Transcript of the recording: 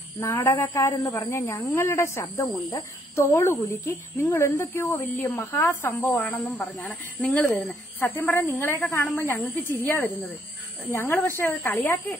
നാടകക്കാരെന്ന് പറഞ്ഞ ഞങ്ങളുടെ ശബ്ദം കൊണ്ട് തോളുകുലുക്കി നിങ്ങൾ എന്തൊക്കെയോ വലിയ മഹാസംഭവമാണെന്നും പറഞ്ഞാണ് നിങ്ങൾ വരുന്നത്. സത്യം പറഞ്ഞാൽ നിങ്ങളെയൊക്കെ കാണുമ്പോൾ ഞങ്ങൾക്ക് ചിരിയാ വരുന്നത്. ഞങ്ങൾ പക്ഷെ കളിയാക്കി.